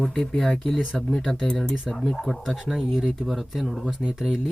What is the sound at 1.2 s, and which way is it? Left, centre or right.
Speech, centre.